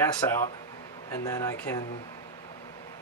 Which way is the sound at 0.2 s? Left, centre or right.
Centre.